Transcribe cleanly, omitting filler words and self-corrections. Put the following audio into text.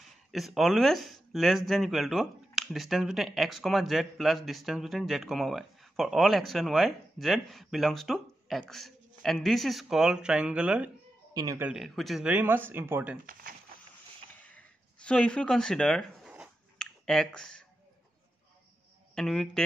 Is always less than equal to distance between x comma z plus distance between z comma y for all x and y, z belongs to X. And this is called triangular inequality, which is very much important. So if you consider x and we take